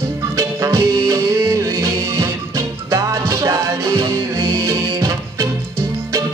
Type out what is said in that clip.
Hear him, God shall hear him.